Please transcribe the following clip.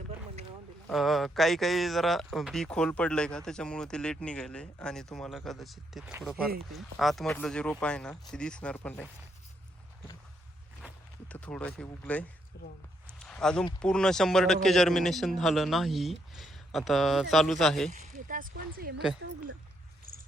काही काही जरा बी खोल पडलंय का, त्याच्यामुळे ते लेट निघालंय आणि तुम्हाला कदाचित ते थोडंफार आतमधलं जे रोप आहे ना, ते दिसणार पण नाही. इथं थोडं हे उगलंय. अजून पूर्ण 100% जर्मिनेशन झालं नाही, आता चालूच आहे. हे तास कोणचं आहे? काय? मस्त उगलं.